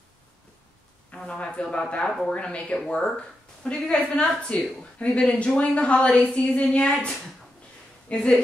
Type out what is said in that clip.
I don't know how I feel about that, but we're gonna make it work. What have you guys been up to? Have you been enjoying the holiday season yet? Is it